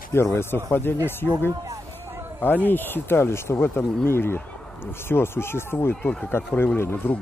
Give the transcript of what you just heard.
Первое совпадение с йогой. Они считали, что в этом мире все существует только как проявление друг